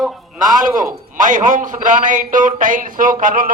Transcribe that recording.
4 my homes granite tiles Kurnool.